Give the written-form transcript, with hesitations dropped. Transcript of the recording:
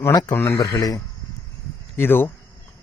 வணக்கம் நண்பர்களே. இதோ.